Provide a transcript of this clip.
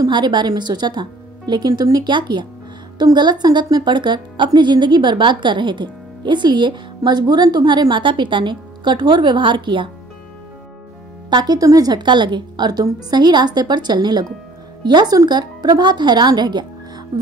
तुम्हारे बारे में सोचा था, लेकिन तुमने क्या किया? तुम गलत संगत में पड़कर अपनी जिंदगी बर्बाद कर रहे थे, इसलिए मजबूरन तुम्हारे माता पिता ने कठोर व्यवहार किया ताकि तुम्हें झटका लगे और तुम सही रास्ते पर चलने लगो। यह सुनकर प्रभात हैरान रह गया।